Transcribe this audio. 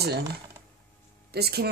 This came